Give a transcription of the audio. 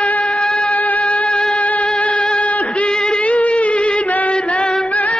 الآخرين.